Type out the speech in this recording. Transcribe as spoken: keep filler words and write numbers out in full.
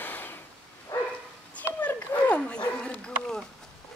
Где Марго, моя Марго?